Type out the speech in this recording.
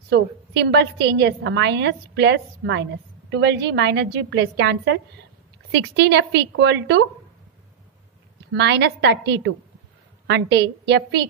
So symbols change చేస్తా, minus plus minus, 12g minus g plus cancel, 16F equal to minus 32 అంటే F.